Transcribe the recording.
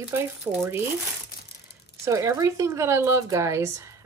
By 40. So everything that I love, guys.